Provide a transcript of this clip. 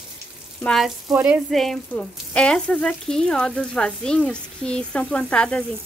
Mas, por exemplo, essas aqui, ó, dos vasinhos que são plantadas em